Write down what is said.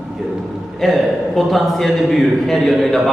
Evet, potansiyeli büyük, her yönüyle.